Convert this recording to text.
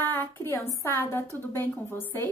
Olá, criançada, tudo bem com vocês?